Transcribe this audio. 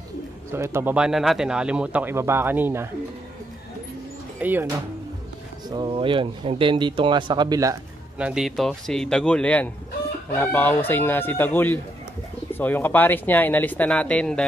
So ito, baba na natin. Nakalimutan ko ibaba kanina. Ayun, no. So ayun. And then dito nga sa kabila, nandito si Dagul. Ayan. Napakahusay na si Dagul. So yung kapares niya, inalis na natin.